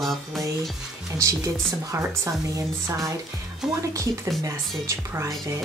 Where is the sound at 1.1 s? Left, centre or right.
Right.